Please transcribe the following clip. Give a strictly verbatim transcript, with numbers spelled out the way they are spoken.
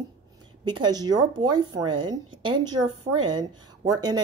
Because your boyfriend and your friend were in a